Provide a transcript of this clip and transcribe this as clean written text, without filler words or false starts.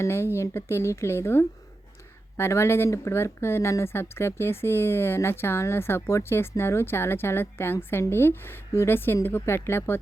ఏంటో తెలియట్లేదు. పర్వాలేదండి, ఇప్పటివరకు నన్ను సబ్స్క్రైబ్ చేసి నా ఛానల్ సపోర్ట్ చేస్తున్నారు. చాలా చాలా thanks అండి. వీడియోస్ ఎందుకు పెట్టలేకపోతున్నాను.